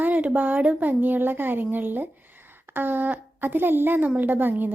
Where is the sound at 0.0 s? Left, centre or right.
Right.